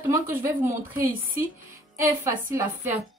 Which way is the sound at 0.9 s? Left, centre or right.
Right.